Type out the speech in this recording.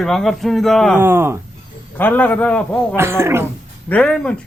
반갑습니다. 갈라 그러다가 보고 갈라고. 내일은.